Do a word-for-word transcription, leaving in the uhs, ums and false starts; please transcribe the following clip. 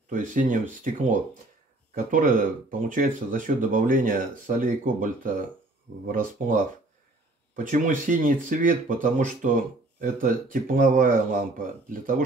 То есть синее стекло, которое получается за счет добавления солей кобальта в расплав. Почему синий цвет? Потому что это тепловая лампа. Для того,